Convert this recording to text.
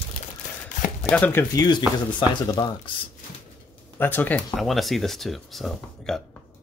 I got them confused because of the size of the box. That's okay. I want to see this too. So I got.